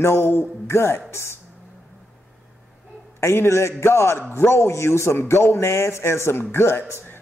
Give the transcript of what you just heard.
No guts. And you need to let God grow you some gonads and some guts.